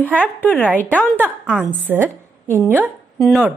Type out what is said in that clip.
You have to write down the answer in your notebook.